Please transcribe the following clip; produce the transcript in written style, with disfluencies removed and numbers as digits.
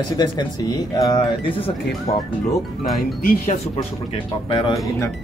As you guys can see, this is a K-pop look na hindi siya super super K-pop pero in a